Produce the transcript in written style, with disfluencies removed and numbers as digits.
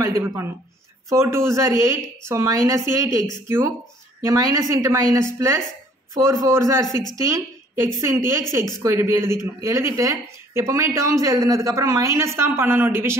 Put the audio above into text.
Multiple பண்ணணும். 4 2s are 8, so minus 8 x cube. இங்கே minus into minus plus, 4 4s are 16, x into x, x square. இப்படி எழுதிக்கணும். எழுதிட்டு எப்போவுமே டேர்ம்ஸ் எழுதுனதுக்கப்புறம் மைனஸ் தான் பண்ணணும். டிவிஷன்.